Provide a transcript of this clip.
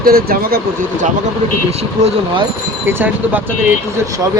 জামা কাপড়, যেহেতু জামা কাপড় একটু বেশি প্রয়োজন হয়, এছাড়া কিন্তু বাচ্চাদের A to Z সবই।